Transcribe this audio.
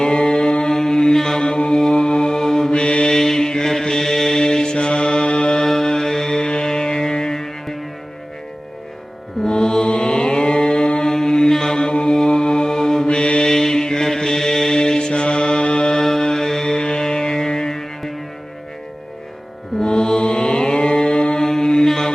Om Namo Venkatesaya. Om.